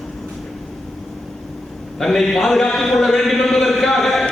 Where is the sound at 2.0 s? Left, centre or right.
Centre.